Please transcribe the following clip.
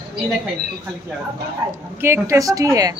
ये नहीं खाई, तू खाली खिला। केक टेस्टी है।